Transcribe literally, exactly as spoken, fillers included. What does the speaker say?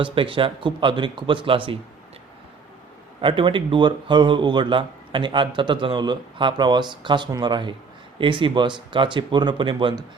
बसपेक्षा खूप आधुनिक, खूपच classy. Automatic door हळूहळू उघडला आणि आत जाताच जाणवलं, हा प्रवास खास होणार आहे. ए सी बस, काचे पूर्णपणे बंद.